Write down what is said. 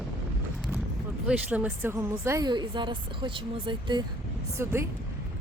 От вийшли ми з цього музею і зараз хочемо зайти сюди.